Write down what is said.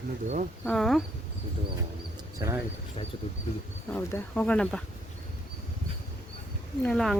ಇದು. ಹಾಂ. ಇದು ಚೆನ್ನಾಗಿದೆ ಸ್ಟ್ಯಾಚು, ದೊಡ್ಡದು. ಹೌದಾ? ಹೋಗೋಣ ಬಾ. ಎಲ್ಲ.